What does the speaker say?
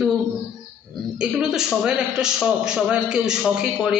তো এগুলো তো সবার একটা শখ, সবার কেউ শখে করে।